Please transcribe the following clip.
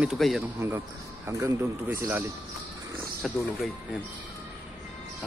Ito guys, ano, hanggang doon to guys ilalim. Sa dulo guys. Ayan.